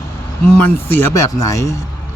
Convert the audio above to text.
มันเสียแบบไหน